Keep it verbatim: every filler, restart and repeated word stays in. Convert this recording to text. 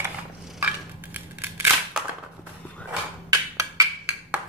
(no speech)